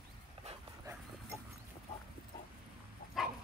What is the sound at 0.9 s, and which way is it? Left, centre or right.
Dog, centre.